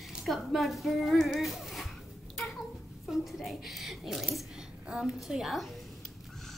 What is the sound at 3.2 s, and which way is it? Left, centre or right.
A woman's voice, centre.